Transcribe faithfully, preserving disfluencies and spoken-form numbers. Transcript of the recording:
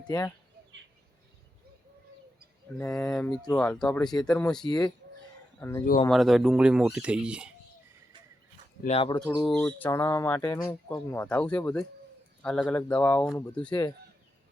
ત્યાં. અને મિત્રો, હાલ તો આપણે ખેતરમાં છીએ અને જો અમારે તો ડુંગળી મોટી થઈ ગઈ, એટલે આપણે થોડું ચણા માટેનું કોઈક નોંધાવું છે, બધું અલગ અલગ દવાઓનું બધું છે.